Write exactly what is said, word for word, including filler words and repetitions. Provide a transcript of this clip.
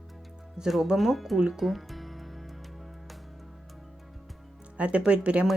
Зробимо кульку. А тепер прямим